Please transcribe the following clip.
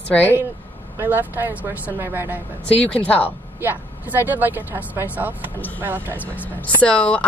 Right? I mean, my left eye is worse than my right eye, but... So you can tell. Yeah, because I did like a test myself, and my left eye is worse. But... So